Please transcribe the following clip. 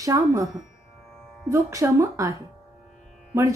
क्षामः, जो क्षम आहे. म्हणजे.